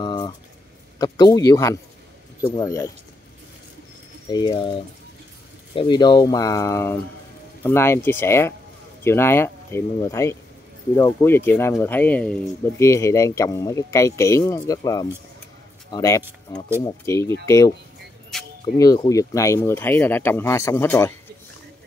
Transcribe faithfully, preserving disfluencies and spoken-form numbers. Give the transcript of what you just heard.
Cấp cứu diễu hành, nói chung là vậy. Thì cái video mà hôm nay em chia sẻ chiều nay á, thì mọi người thấy video cuối giờ chiều nay mọi người thấy bên kia thì đang trồng mấy cái cây kiểng rất là đẹp của một chị Việt kiều, cũng như khu vực này mọi người thấy là đã trồng hoa xong hết rồi.